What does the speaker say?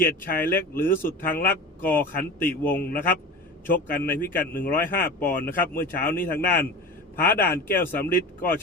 กียรติชายเล็กหรือสุดทางรักกอขันติวงศ์นะครับ ชกกันในพิกัด 105 ปอนด์นะครับ เมื่อเช้านี้ทางด้านผาด่านแก้วสำลิดก็